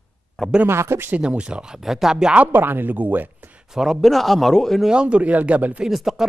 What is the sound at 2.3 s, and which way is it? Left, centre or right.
Speech, right.